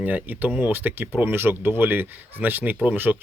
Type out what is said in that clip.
І тому ось такий проміжок, доволі значний проміжок.